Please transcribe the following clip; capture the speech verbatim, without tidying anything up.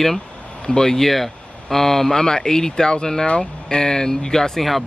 Him. But yeah, um, I'm at eighty thousand now, and you guys seen how